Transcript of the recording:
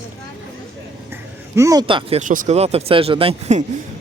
Ну так, якщо сказати, в цей же день.